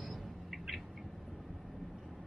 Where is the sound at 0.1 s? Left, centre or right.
Centre.